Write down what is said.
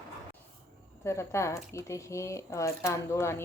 तर आता इथे हे तांदूळ आणि